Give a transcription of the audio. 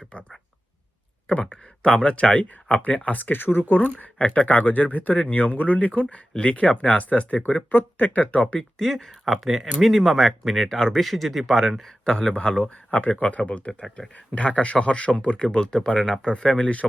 পারবেন। কেমন? তো আমরা চাই আপনি আজকে শুরু করুন, একটা কাগজের ভেতরে নিয়মগুলো লিখুন, লিখে আপনি আস্তে আস্তে করে প্রত্যেকটা টপিক দিয়ে আপনি মিনিমাম 1 মিনিট, আর বেশি যদি পারেন তাহলে ভালো, আপনি কথা বলতে থাকলেন। ঢাকা শহর সম্পর্কে বলতে পারেন, আপনার ফ্যামিলি।